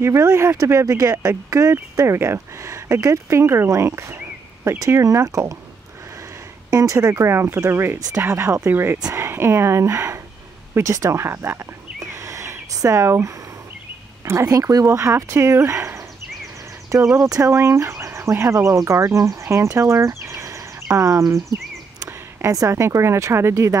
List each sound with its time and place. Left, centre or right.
0.0 s speech: right
6.7 s speech: right